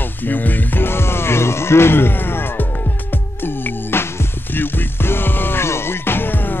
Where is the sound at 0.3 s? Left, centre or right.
Left.